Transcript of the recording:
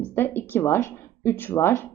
2 var, 3 var.